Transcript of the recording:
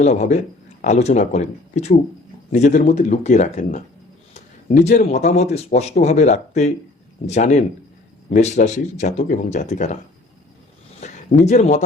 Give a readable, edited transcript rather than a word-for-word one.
খোলামেলাভাবে আলোচনা করেন, কিছু নিজেদের মধ্যে লুকিয়ে রাখেন না। নিজের মতামত স্পষ্টভাবে রাখতে জানেন মেষ রাশির জাতক এবং জাতিকারা। নিজের মতামত।